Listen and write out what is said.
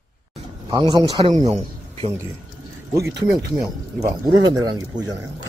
방송 촬영용 변기. 여기 투명. 이거 봐. 물 흘러 내려가는 게 보이잖아요.